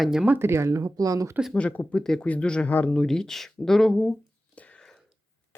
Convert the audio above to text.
Матеріального плану. Хтось може купити якусь дуже гарну річ дорогу.